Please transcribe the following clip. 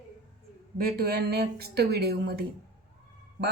भेटूया नेक्स्ट व्हिडिओमध्ये.